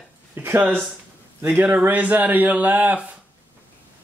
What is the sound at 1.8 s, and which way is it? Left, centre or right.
Speech, right.